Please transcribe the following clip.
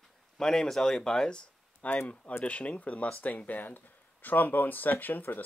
My name is Elliot Baez. I'm auditioning for the Mustang Band trombone section for the